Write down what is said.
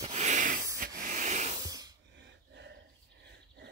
(no speech)